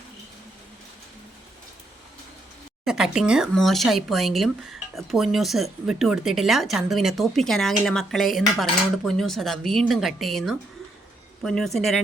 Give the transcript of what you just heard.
Cutting മോശമായി പോയെങ്കിലും പൊന്നൂസ് വിട്ടുകൊടുത്തിട്ടില്ല. ചന്തുവിനെ തോപ്പിക്കാനാകില്ല മക്കളെ എന്ന് പറഞ്ഞുകൊണ്ട് പൊന്നൂസ് അതാ വീണ്ടും കട്ട് ചെയ്യുന്നു. പൊന്നൂസിന്റെ.